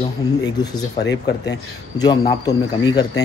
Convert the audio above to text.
जो हम एक दूसरे से फ़रेब करते हैं, जो हम नाप तोल में कमी करते हैं।